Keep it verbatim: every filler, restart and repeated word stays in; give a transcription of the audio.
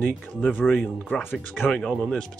Unique livery and graphics going on on this.